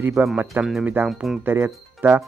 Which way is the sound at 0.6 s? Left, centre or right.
Centre.